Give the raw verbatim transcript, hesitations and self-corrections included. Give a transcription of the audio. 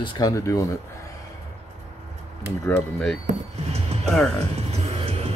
Just kind of doing it. Let me grab a meg. All right.